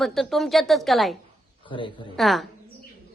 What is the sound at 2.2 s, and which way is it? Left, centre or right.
Speech, centre.